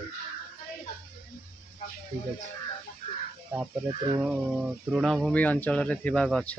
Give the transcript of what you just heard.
ଠିକ୍ ଅଛି। ତାପରେ ତୃଣଭୂମି ଅଞ୍ଚଳରେ ଥିବା ଗଛ।